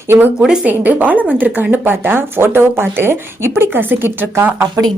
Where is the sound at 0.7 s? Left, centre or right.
Right.